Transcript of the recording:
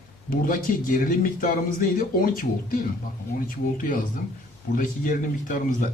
Buradaki gerilim miktarımız neydi? 12 volt değil mi? Bakın 12 voltu yazdım. Buradaki gerilim miktarımız da